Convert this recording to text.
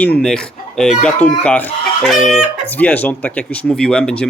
Innych gatunkach zwierząt, tak jak już mówiłem, będziemy.